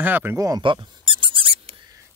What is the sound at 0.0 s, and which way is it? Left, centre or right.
Speech, right.